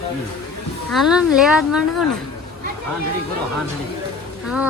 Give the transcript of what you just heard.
હાલો ને, લેવા જ માંડવું ને. હાંધડી કરો, હાંધડી. હા.